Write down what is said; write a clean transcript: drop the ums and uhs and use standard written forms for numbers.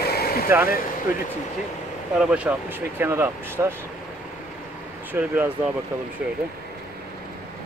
Bir tane ölü tilki araba çarpmış ve kenara atmışlar. Şöyle biraz daha bakalım şöyle.